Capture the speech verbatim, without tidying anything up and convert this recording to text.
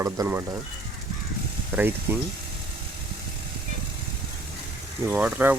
పడుద్ది అనమాట రైతుకి. ఈ వాటర్.